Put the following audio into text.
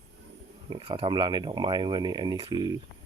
เขาทำรังในดอกไม้เพื่อนนี่อันนี้คือ